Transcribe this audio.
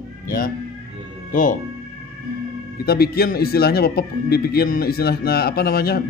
Ya. Tuh. Kita bikin istilahnya Bapak bikin istilahnya apa namanya?